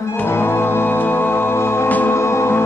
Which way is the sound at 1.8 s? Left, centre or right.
Left.